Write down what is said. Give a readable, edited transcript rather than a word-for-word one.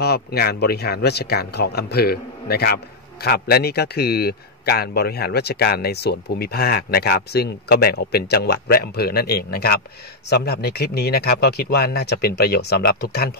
อบงานบริหารราชการของอำเภอนะครับครับและนี่ก็คือการบริหารราชการในส่วนภูมิภาคนะครับ ซึ่งก็แบ่งออกเป็นจังหวัดและอำเภอนั่นเองนะครับสำหรับในคลิปนี้นะครับก็คิดว่าน่าจะเป็นประโยชน์สำหรับทุกท่าน